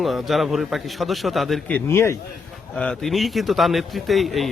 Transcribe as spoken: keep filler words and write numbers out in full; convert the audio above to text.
যারা ভোরের পাখি সদস্য তাদেরকে নিয়েই তিনি কিন্তু তার নেতৃত্বেই এই।